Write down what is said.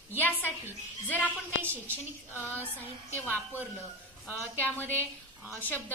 यासाठी जर आपण काही शैक्षणिक साहित्य वापरलं, त्यामध्ये शब्द.